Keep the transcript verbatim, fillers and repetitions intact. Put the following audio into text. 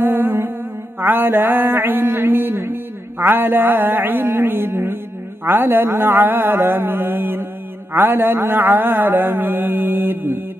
على علم على علم على العالمين على العالمين.